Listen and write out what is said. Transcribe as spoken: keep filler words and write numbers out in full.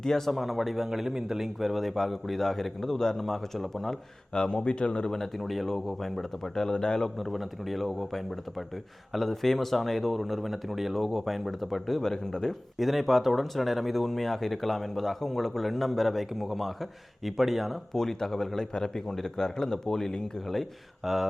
வித்தியாசமான வடிவங்களிலும் இந்த லிங்க் வருவதை பார்க்கக்கூடியதாக இருக்கின்றது. உதாரணமாக சொல்லப்போனால் மொபிட்டல் நிறுவனத்தினுடைய லோகோ பயன்படுத்தப்பட்டு, அல்லது டயலாக் நிறுவனத்தினுடைய லோகோ பயன்படுத்தப்பட்டு, அல்லது ஃபேமஸான ஏதோ ஒரு நிறுவனத்தினுடைய லோகோ பயன்படுத்தப்பட்டு வருகின்றது. இதனை பார்த்தவுடன் சில நேரம் இது உண்மையாக இருக்கலாம் என்பதாக உங்களுக்குள் எண்ணம் பெற வைக்கும் முகமாக இப்படியான போலி தகவல்களை பரப்பி கொண்டிருக்கிறார்கள். அந்த போலி லிங்குகளை.